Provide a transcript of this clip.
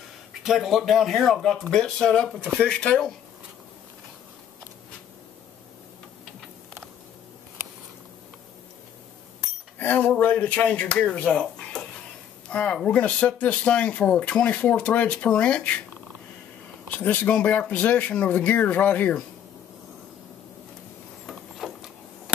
If you take a look down here, I've got the bit set up with the fishtail. And we're ready to change your gears out. All right, we're going to set this thing for 24 threads per inch. So this is going to be our position of the gears right here.